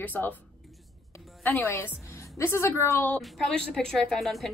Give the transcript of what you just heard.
Yourself. Anyways, this is a girl, probably just a picture I found on Pinterest.